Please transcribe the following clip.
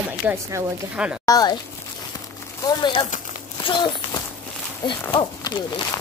Oh my god, it's not working. Hold on. Moment of truth. Oh, here it is.